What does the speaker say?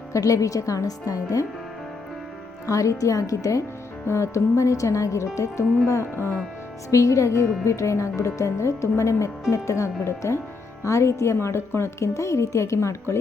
ಕಡಲೆ ಬೀಜ ಕಾಣಿಸ್ತಾ ಇದೆ. ಆ ರೀತಿ ಆಗಿದ್ದರೆ ತುಂಬಾ ಚೆನ್ನಾಗಿರುತ್ತೆ. ತುಂಬ ಸ್ಪೀಡಾಗಿ ರುಬ್ಬಿಟ್ರೆ ಏನಾಗ್ಬಿಡುತ್ತೆ ಅಂದರೆ ತುಂಬಾ ಮೆತ್ತ ಮೆತ್ತಗಾಗ್ಬಿಡುತ್ತೆ. ಆ ರೀತಿಯ ಮಾಡೋದ್ಕೊಳೋದ್ಕಿಂತ ಈ ರೀತಿಯಾಗಿ ಮಾಡ್ಕೊಳ್ಳಿ.